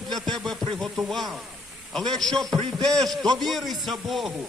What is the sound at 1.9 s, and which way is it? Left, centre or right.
A man's voice, centre.